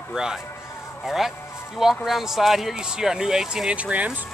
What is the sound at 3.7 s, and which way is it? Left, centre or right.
Speech, right.